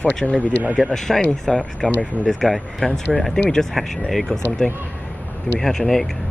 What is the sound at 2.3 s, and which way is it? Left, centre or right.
Speech, centre.